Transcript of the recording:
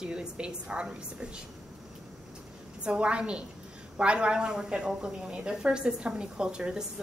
Do is based on research. So why me? Why do I want to work at OgilvyOne? The first is company culture. This is